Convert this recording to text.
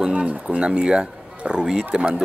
Con una amiga, Rubí, te mando.